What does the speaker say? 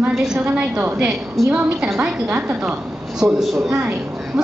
満でしょうがないと。で、庭を見たらバイクがあったと。そうです、そうです。はい。